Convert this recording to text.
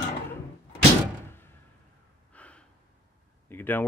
You get done.